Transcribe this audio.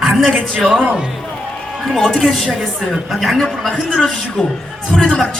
안 나겠죠? 그럼 어떻게 해주셔야겠어요? 막 양옆으로 막 흔들어 주시고 소리도 막.